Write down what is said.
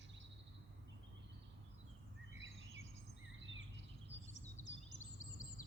(no speech)